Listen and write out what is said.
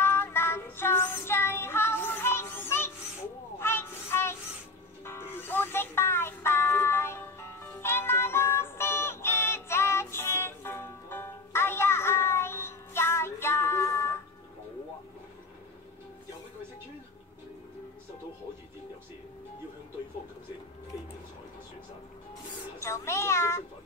我能做最好輕輕輕輕，污漬拜拜。原來老師於這處，哎呀哎呀呀！冇啊！又俾佢識穿。收到可疑電郵時，要向對方求證，避免財物損失。做咩啊？